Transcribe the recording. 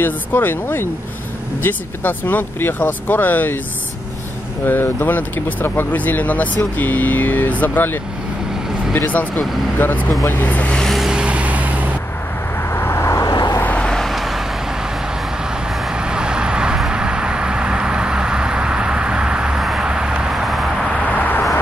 Скорой, ну и 10-15 минут приехала скорая, довольно-таки быстро погрузили на носилки и забрали в Березанскую городскую больницу.